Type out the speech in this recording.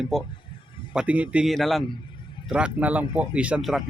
Po. Patingi-tingi na lang. Truck na lang po, isang truck.